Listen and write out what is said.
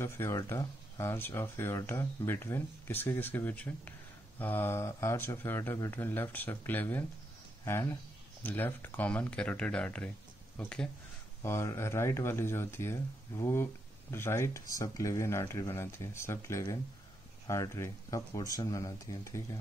Of aorta, arch of aorta between किसके किसके between, arch of aorta between left subclavian and left common carotid artery, okay. और right वाली जो होती है वो right subclavian artery बनाती है, सबक्लेवियन आर्टरी का पोर्शन बनाती है, ठीक है।